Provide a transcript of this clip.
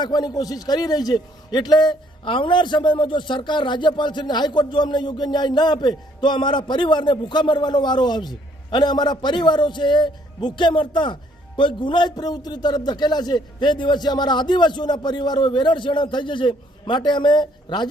રાખવાની કોશિશ કરી રહી છે. એટલે આવનાર સમયમાં જો સરકાર, રાજ્યપાલશ્રીને, હાઈકોર્ટ જો અમને યોગ્ય ન્યાય ના આપે તો અમારા પરિવારને ભૂખા મરવાનો વારો આવશે અને અમારા પરિવારો છે એ ભૂખે મરતા કોઈ ગુનાહિત પ્રવૃત્તિ તરફ ધકેલા છે. તે દિવસે અમારા આદિવાસીઓના પરિવારો વેરણ શેરણ થઈ જશે. માટે અમે રાજ્ય